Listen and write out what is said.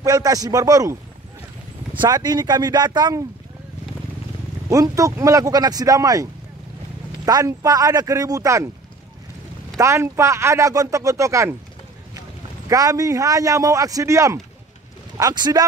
Pelta Siborboru. Saat ini kami datang untuk melakukan aksi damai tanpa ada keributan, tanpa ada gontok-gontokan. Kami hanya mau aksi diam. Aksi damai.